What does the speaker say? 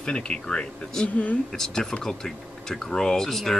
Finicky grape. It's difficult to grow. This is their